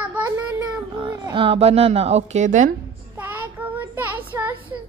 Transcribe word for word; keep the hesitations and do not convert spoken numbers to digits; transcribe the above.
Banana. Banana, okay, then?